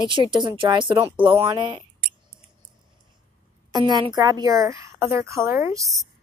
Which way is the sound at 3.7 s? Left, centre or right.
Centre.